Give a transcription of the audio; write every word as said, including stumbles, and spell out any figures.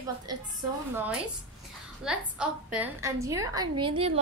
But it's so nice. Let's open, and here I really